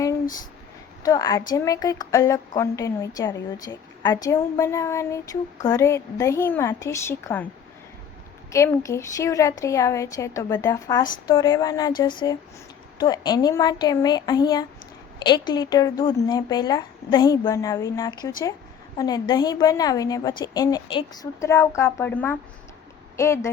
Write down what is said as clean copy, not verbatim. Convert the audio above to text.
Friends, તો આજે મેં કંઈક અલગ કોન્ટેન્ટ વિચાર્યું છે. આજે હું બનાવવાની છું ઘરે દહીંમાંથી શ્રીખંડ. કેમ કે શિવરાત્રિ આવે છે તો બધા ફાસ્ટ તો રહેવાના જ હશે. તો એની માટે મેં અહીંયા 1 લીટર દૂધને પહેલાં દહીં બનાવી નાખ્યું છે અને દહીં બનાવીને પછી એને એક સુતરાઉ કાપડમાં એ દહીં.